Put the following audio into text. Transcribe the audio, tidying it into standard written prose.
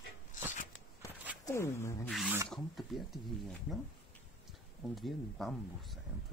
Oh, meine Lieben, jetzt kommt der Berti hier, ne? Und wird einen Bambus.